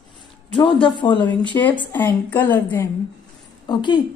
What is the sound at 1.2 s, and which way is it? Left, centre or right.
A woman's voice, centre.